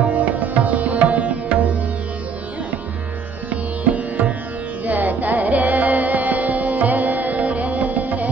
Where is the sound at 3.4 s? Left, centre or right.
Right.